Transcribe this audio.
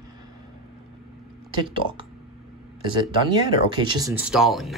TikTok. Is it done yet? Or okay, it's just installing.